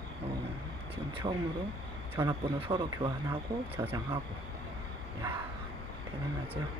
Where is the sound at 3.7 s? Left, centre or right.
Centre.